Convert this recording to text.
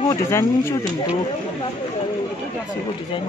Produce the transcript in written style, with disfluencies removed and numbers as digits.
གོ་ཌི་ཛའིན་སྙིང་རྗེ་དེ་འདུག་སི་གོ་ཌི་ཛའིན།